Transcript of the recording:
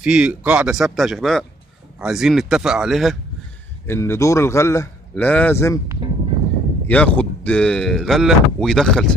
في قاعدة ثابتة يا شباب عايزين نتفق عليها، ان دور الغلة لازم ياخد غله ويدخل.